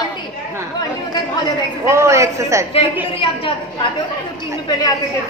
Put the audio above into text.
हाँ। वो exercise. Regularly आप आते हो ना रूटीन में, पहले आते थे।